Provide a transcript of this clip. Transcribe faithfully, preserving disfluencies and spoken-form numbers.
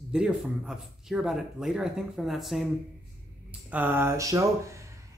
Video from of Hear About It Later, I think, from that same uh, show.